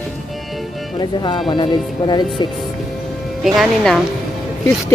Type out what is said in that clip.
Wala siya ha, 100, 106. Ing ani na 50.